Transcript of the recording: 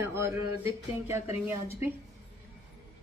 और देखते हैं क्या करेंगे आज भी।